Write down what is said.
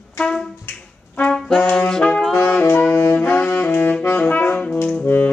When she calls you.